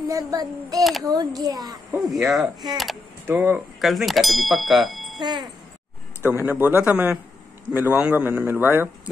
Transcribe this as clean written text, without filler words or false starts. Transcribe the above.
मेरा बर्थडे हो गया। हो गया? हाँ। तो कल नहीं काटोगी पक्का? हाँ। तो मैंने बोला था मैं मिलवाऊंगा, मैंने मिलवाया।